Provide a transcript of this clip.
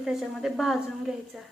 त्याच्यामध्ये भाजून घ्यायचं.